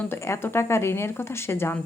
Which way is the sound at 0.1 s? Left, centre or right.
Left.